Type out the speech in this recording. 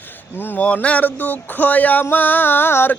মনের দুঃখ আমার।